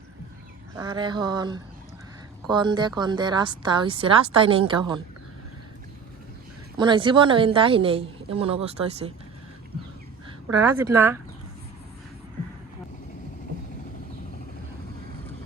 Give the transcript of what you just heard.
আর এখন কন্দে কন্দে রাস্তা হইছে, রাস্তায় নেই কেমন মনে হয় জীবনে দাহি নেই এমন অবস্থা হয়েছে। ওটা রাজীব না?